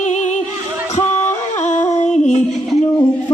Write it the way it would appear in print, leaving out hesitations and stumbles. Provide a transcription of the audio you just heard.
ขอให้ลูก